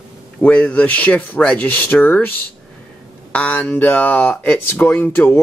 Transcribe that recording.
with the shift registers, and it's going to